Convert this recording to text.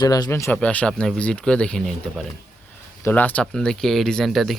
চলে আসবেন শপে, আসে আপনি ভিজিট করে দেখে নিয়ে নিতে পারেন। তো লাস্ট আপনাদেরকে এই ডিজাইনটা দেখে।